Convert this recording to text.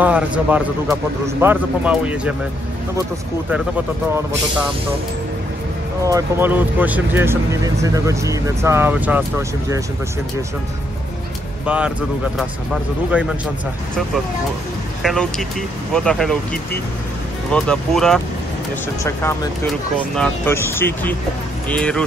Bardzo, bardzo długa podróż, bardzo pomału jedziemy, no bo to skuter, no bo to to, no bo to tamto. Oj, pomalutku, 80 mniej więcej na godzinę, cały czas to 80, 80. Bardzo długa trasa, bardzo długa i męcząca. Co to? Hello Kitty, woda Hello Kitty, woda pura. Jeszcze czekamy tylko na tościki i